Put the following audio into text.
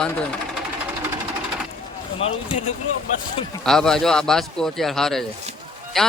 વાંધો નહીં. હા ભાઈ, જો આ બાસ્કો અત્યારે હારે છે. ક્યાં?